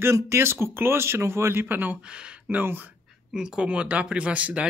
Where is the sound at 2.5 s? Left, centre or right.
Right.